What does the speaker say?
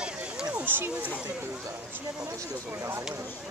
No, she was. She never met her before.